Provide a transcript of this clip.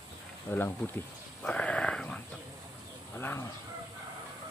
Elang putih. Wah, mantap. Elang.